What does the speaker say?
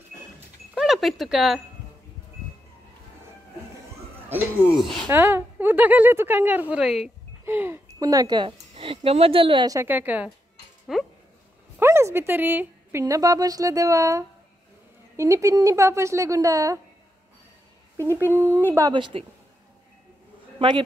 कोण पळयत तुका? हा उदक घाले तुका आंगार पुराय मुन्नाका गम्मत जालो शकाका. कोणच भितरी पिण्ण बाबशले देवा इन्नी पिन्नी बाबशले गुंडा पिन्नी पिन्नी बाबशते मागीर.